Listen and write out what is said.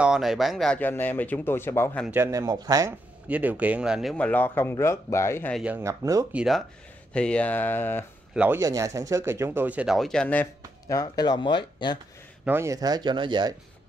Loa này bán ra cho anh em thì chúng tôi sẽ bảo hành cho anh em 1 tháng, với điều kiện là nếu mà lo không rớt bể hay giờ ngập nước gì đó thì lỗi do nhà sản xuất thì chúng tôi sẽ đổi cho anh em đó cái loa mới nha. Nói như thế cho nó dễ.